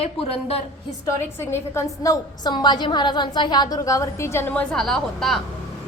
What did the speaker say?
Purandar, historic significance 9. Sambhaji महाराजांचा ह्या दुर्गावरती जन्म झाला होता.